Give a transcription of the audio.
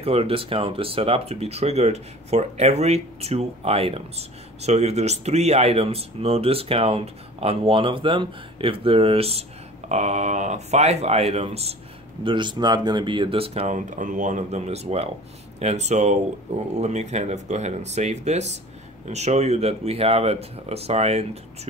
Discount is set up to be triggered for every two items. So if there's three items, no discount on one of them. If there's five items, there's not going to be a discount on one of them as well. And so let me kind of go ahead and save this and show you that we have it assigned.